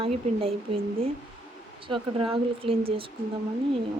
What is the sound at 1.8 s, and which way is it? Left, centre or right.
Speech, right.